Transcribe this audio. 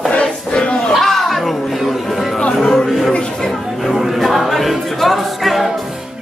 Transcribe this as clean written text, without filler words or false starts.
Nu er det jul igen, og nu er det jul igen, nu er det bare helt til påske.